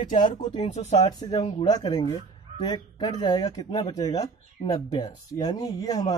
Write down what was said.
4 को 360 से जब हम गुणा करेंगे तो एक कट जाएगा, कितना बचेगा 90 अंश। यानी ये हमारा।